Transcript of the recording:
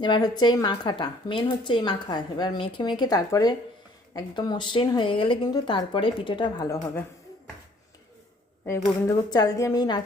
এবার হচ্ছে এই মাখাটা মেন হচ্ছে এই মাখা। এবার মেখে মেখে তারপরে একদম মসৃণ হয়ে গেলে কিন্তু তারপরে পিঠেটা ভালো হবে। এই গোবিন্দভোগ চাল দিয়ে আমি।